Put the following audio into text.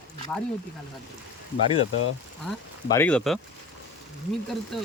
भारी होती काल रात्री. बारीक जातं. हा. बारीक जातं. मी तर.